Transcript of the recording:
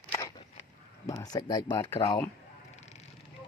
បាទសាច់ដែកបាតក្រោម។